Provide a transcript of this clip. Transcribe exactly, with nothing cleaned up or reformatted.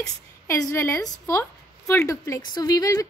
as well as for full duplex. So we will be